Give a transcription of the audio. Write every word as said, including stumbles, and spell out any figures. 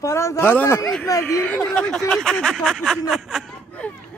Paran zaten Paran- yetmez. yirmi liralık şey istedi cappuccino.